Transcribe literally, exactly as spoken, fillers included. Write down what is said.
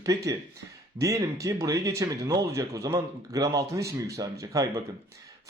Peki diyelim ki burayı geçemedi. Ne olacak o zaman? Gram altın hiç mi yükselmeyecek? Hayır, bakın.